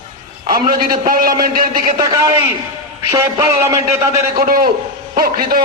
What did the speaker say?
আমরা যদি পার্লামেন্টের দিকে তাকাই, সেই পার্লামেন্টে তাদের কোনো প্রকৃত।